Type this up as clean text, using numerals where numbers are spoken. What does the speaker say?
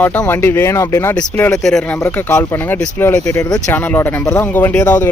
மாவட்டம். வண்டி வேணும் அப்படின்னா டிஸ்பிளேல தெரியிற நம்பருக்கு கால் பண்ணுங்கள். டிஸ்பிளேல தெரியிறது சேனலோட நம்பர் தான். உங்கள் வண்டி ஏதாவது.